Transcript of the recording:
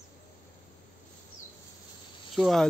So.